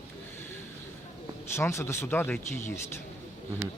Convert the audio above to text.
Шансы до суда дойти есть. Мгм.